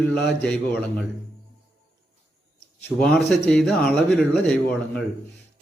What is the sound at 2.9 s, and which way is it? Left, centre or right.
Speech, centre.